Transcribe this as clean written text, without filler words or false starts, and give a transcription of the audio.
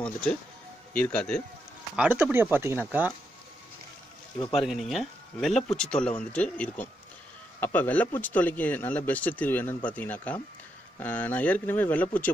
வந்துட்டு இருக்காது. அடுத்தபடியாக பார்த்தீங்கன்னாக்கா இப்போ பாருங்கள், நீங்கள் வெள்ளைப்பூச்சி தொல்லை வந்துட்டு இருக்கும். அப்போ வெள்ளைப்பூச்சி தொல்லைக்கு நல்ல பெஸ்ட்டு தீர்வு என்னென்னு பார்த்தீங்கன்னாக்கா, நான் ஏற்கனவே வெள்ளைப்பூச்சியை